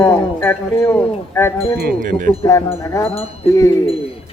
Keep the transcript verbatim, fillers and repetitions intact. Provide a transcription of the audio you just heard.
แอดมิวแอดมินทุกๆท่านนะครับ ที่